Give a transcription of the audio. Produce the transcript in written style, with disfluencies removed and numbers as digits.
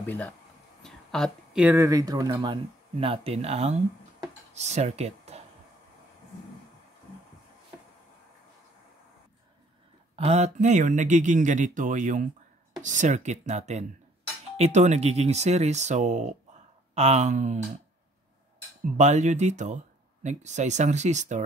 Kabila. At i-redraw naman natin ang circuit. At ngayon, nagiging ganito yung circuit natin. Ito nagiging series, so ang value dito sa isang resistor.